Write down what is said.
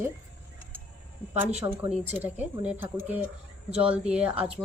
পানি শঙ্খ নিয়েছে এটাকে, মানে ঠাকুরকে জল দিয়ে।